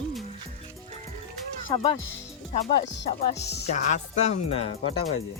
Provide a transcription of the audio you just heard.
সাবাস সাবাস সাবাস। আসতাম না, কটা বাজে?